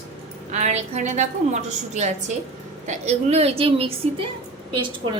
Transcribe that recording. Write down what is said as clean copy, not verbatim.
আর এখানে দেখো মটরশুঁটি আছে। তা এগুলো এই যে মিক্সিতে পেস্ট করে।